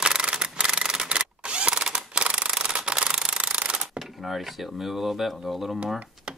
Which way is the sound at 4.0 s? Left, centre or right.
Centre.